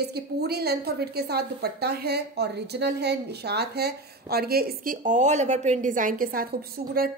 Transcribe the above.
इसकी पूरी लेंथ और विड्थ के साथ दुपट्टा है, ओरिजिनल है, निशात है। और ये इसकी all over print design के साथ खूबसूरत।